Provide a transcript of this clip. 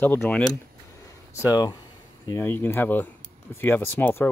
Double jointed. So, you know, you can have a, if you have a small throw.